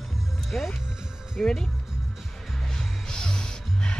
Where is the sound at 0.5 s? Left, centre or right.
Left.